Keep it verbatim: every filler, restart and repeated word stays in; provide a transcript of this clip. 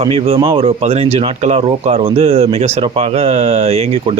சமீபமாக ஒரு பதினைஞ்சு நாட்களாக ரோப் கார் வந்து மிக சிறப்பாக இயங்கிக் கொண்டு.